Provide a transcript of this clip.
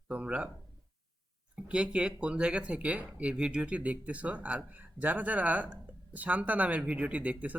তোমরা কে কে কোন জায়গা থেকে এই ভিডিওটি দেখতেছো, আর যারা যারা শান্তা নামের ভিডিওটি দেখতেছো।